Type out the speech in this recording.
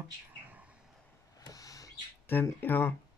Denn ja.